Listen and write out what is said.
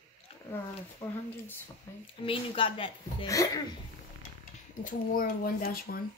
400's fine. I mean, you got that thing. Into World 1-1.